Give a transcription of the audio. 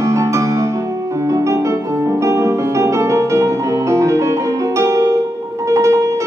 (no speech)